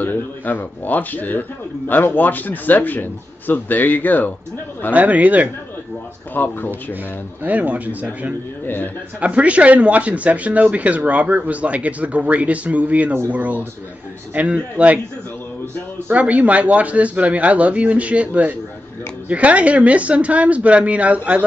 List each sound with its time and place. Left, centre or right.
0.0 s a man's voice: left
4.9 s speech: right
6.3 s a man's voice: left
7.4 s speech: right
8.6 s a man's voice: left
9.2 s speech: centre
16.1 s speech: right